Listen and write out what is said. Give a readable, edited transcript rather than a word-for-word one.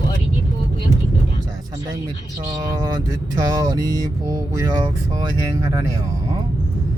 어린이 보호구역입니다. 자, 300m 뉴터 어린이 보호구역 서행하라네요.